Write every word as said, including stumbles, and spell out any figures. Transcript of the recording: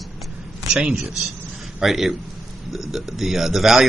Changes, right? It, the, the, uh, the value.